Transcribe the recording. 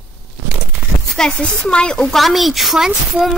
So guys, this is my Ogami transforming.